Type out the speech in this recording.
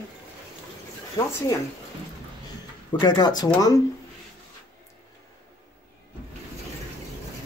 Nottingham. We're going to go up to 1.